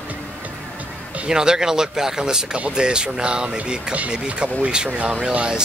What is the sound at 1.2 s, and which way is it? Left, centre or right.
Speech, centre.